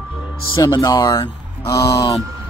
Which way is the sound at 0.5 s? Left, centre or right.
Left.